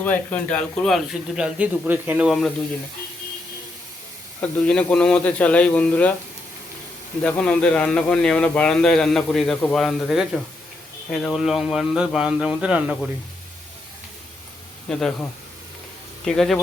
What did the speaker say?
একটুখানি ডাল করবো, আলু সিদ্ধ ডাল দিয়ে দুপুরে খেয়ে নেবো আমরা দুজনে। আর দুজনে কোনো মতে চালাই বন্ধুরা। দেখুন আমাদের রান্নাঘর নিয়ে আমরা বারান্দায় রান্না করি। দেখো বারান্দা দেখেছো? এই দেখো লং বারান্দা, বারান্দার মধ্যে রান্না করি। এ দেখো, ঠিক আছে।